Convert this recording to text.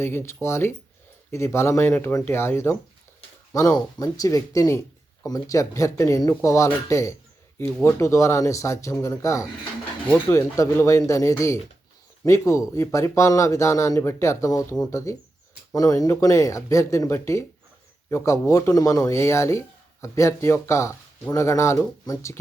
ఉపయోగించుకోవాలి. ఇది బలమైనటువంటి ఆయుధం. మనం మంచి వ్యక్తిని, ఒక మంచి అభ్యర్థిని ఎన్నుకోవాలంటే ఈ ఓటు ద్వారానే సాధ్యం కనుక ఓటు ఎంత విలువైంది అనేది మీకు ఈ పరిపాలనా విధానాన్ని బట్టి అర్థమవుతూ ఉంటుంది. మనం ఎన్నుకునే అభ్యర్థిని బట్టి ఈ యొక్క ఓటును మనం వేయాలి. అభ్యర్థి యొక్క గుణగణాలు మంచి.